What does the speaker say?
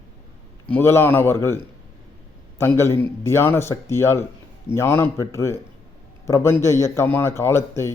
முதலானவர்கள் தங்களின் தியான சக்தியால் ஞானம் பெற்று பிரபஞ்ச இயக்கமான காலத்தை.